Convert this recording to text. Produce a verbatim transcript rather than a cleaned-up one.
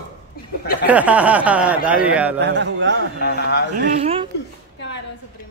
Nadie ganó. Camarón supremo.